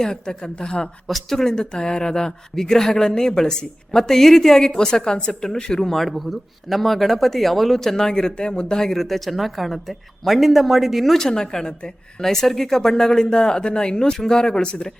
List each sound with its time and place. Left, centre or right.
0.0 s speech: centre
1.0 s speech: centre; by 5.8 s left
5.8 s speech: centre
11.2 s speech: centre